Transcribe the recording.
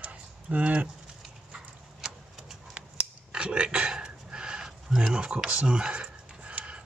There. Click. And then I've got some